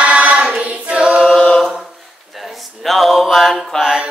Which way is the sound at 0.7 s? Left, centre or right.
Right.